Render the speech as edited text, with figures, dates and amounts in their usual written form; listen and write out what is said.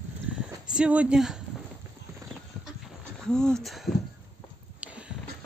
Сегодня. Вот.